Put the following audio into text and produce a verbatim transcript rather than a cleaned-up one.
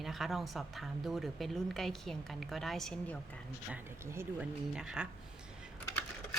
นะคะ ลองสอบถามดูหรือเป็นรุ่นใกล้เคียงกันก็ได้เช่นเดียวกันอ่ะเดี๋ยวกี้ให้ดูอันนี้นะคะ